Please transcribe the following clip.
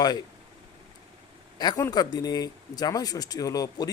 হয়। এখনকার দিনে জামাই ষষ্ঠী হলো।